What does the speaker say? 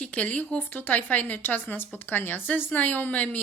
Kielichów, tutaj fajny czas na spotkania ze znajomymi.